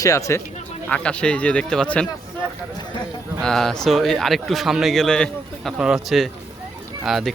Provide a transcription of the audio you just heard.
আছে আকাশে, এই যে দেখতে পাচ্ছেন। সো আরেকটু সামনে গেলে আপনারা হচ্ছে।